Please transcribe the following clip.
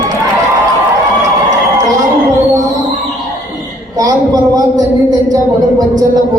काल परवा त्यांनी त्यांच्या बगल बच्चनला.